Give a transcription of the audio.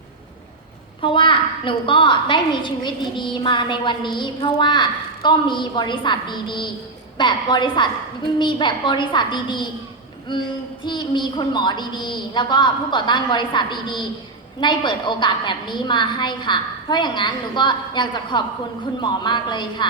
เพราะว่าหนูก็ได้มีชีวิตดีๆ มาในวันนี้ เพราะว่าก็มีบริษัทดีๆ แบบบริษัทมีแบบบริษัทดีๆที่มีคุณหมอดีๆ แล้วก็ผู้ก่อตั้งบริษัทดีๆ ได้เปิดโอกาสแบบนี้มาให้ค่ะ เพราะอย่างนั้นหนูก็อยากจะขอบคุณคุณหมอมากเลยค่ะ